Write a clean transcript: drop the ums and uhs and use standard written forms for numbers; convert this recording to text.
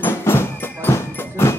Participación.